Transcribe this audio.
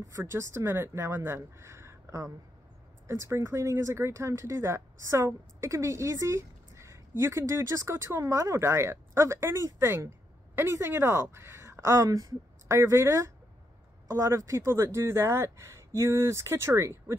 For just a minute now and then. And spring cleaning is a great time to do that. So it can be easy. You can just go to a mono diet of anything, anything at all. Ayurveda, a lot of people that do that use kitchari, which